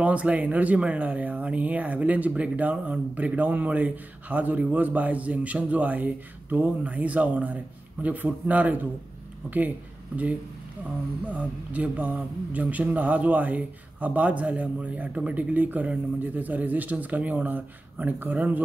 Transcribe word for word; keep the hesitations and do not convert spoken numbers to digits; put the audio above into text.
इलेक्ट्रॉन्सला energy मिळणार आहे आणि हे ॲव्हलेंच ब्रेकडाऊन ब्रेकडाऊनमुळे हा जो reverse bias junction जो आहे तो नाहीसा होणार आहे, म्हणजे फुटणार आहे तो. ओके, म्हणजे जे जंक्शन हा जो आहे हा बाद झाल्यामुळे ॲटोमॅटिकली करंट म्हणजे त्याचा रेझिस्टन्स कमी होणार आणि करंट जो.